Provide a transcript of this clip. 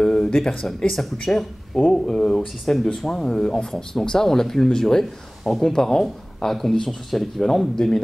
des personnes. Et ça coûte cher au système de soins en France. Donc ça, on l'a pu le mesurer en comparant à conditions sociales équivalentes des ménages.